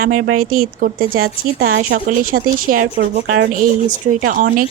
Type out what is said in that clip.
গ্রামের বাড়িতে ঈদ করতে যাচ্ছি, তা সকলের সাথেই শেয়ার করব, কারণ এই হিস্টোরিটা অনেক।